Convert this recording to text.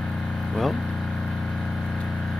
Well.